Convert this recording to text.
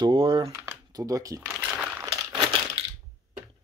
Tudo aqui.